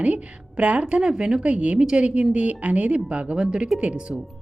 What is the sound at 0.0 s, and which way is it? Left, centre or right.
Speech, right.